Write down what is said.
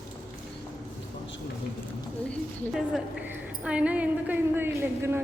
లేదు సార్. అయినా ఎందుకైందో ఈ లెగ్ నాకు.